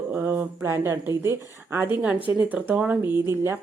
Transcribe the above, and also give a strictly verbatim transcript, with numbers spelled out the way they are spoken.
Plant ആണ് കേട്ടോ ഇത്. ആദ്യം കാണിച്ചതിന് ഇത്രത്തോളം വീതിയില്ല.